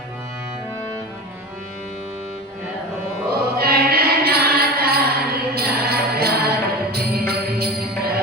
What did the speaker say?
Gananatha.